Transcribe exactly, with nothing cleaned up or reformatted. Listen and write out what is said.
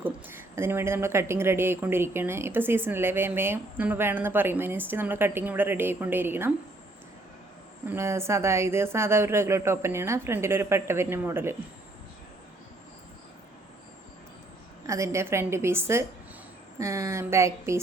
അതിനുവേണ്ടി നമ്മൾ cutting ready ആയിക്കൊണ്ടിരിക്കുകയാണ്. ഇപ്പോൾ സീസണല്ലേ, വേഗം വേഗം നമ്മൾ വേണമെന്ന് പറയും. അതിനനുസരിച്ച് നമ്മൾ കട്ടിങ് ഇവിടെ റെഡി ആയിക്കൊണ്ടേയിരിക്കണം. നമ്മൾ സാധാ ഇത് സാധാ ഒരു റെഗുലർ ടോപ്പ് തന്നെയാണ്. ഫ്രണ്ടിലൊരു പട്ട വരുന്ന മോഡൽ. അതിന്റെ front piece, back piece.